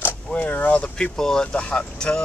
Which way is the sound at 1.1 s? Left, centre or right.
Centre.